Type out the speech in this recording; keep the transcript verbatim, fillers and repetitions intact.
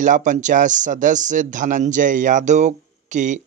जिला पंचायत सदस्य धनंजय यादव के।